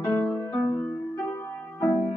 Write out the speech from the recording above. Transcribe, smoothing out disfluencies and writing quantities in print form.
(no speech)